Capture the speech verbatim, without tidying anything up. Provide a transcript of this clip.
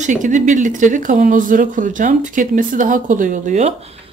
Bu şekilde bir litrelik kavanozlara kuracağım. Tüketmesi daha kolay oluyor.